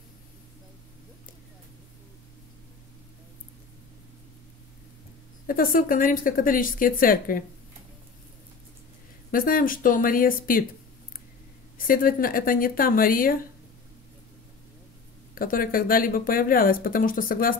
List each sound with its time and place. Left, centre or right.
5.5 s speech: left
9.3 s speech: left
11.9 s speech: left
15.3 s speech: left